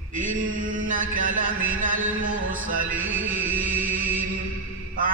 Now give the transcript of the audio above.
إنك لمن المرسلين.